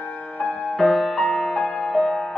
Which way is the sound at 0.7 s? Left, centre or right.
Centre.